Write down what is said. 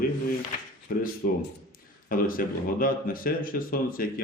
Людиною Христом. Радуйся, благодатна, сяюче сонце, яке